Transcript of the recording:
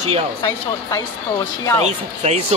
เชียล ไซโซเชียล ไซโซ